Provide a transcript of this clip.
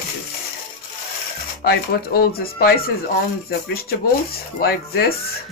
I put all the spices on the vegetables like this.